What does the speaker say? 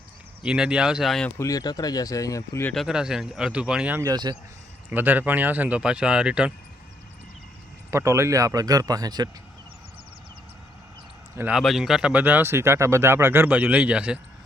એ નદી આવશે, અહીંયા ફૂલીએ ટકરાઈ જશે, અહીંયા ફૂલીએ ટકરાશે, અડધું પાણી આમ જશે. વધારે પાણી આવશે ને તો પાછું આ રિટર્ન પટ્ટો લઈ લે આપણા ઘર પાસે છે. એટલે આ બાજુ કાંટા બધા આવશે, એ કાંટા બધા આપણા ઘર બાજુ લઈ જશે.